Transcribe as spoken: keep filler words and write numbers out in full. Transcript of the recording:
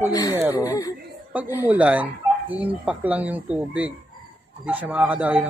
Po yung yero, pag umulan, i-impact lang yung tubig. Hindi siya makakadali ng